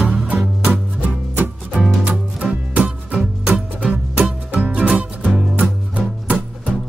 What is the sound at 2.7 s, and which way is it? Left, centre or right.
Music, right.